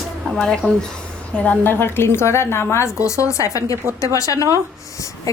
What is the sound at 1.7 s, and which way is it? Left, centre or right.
A woman's voice, left.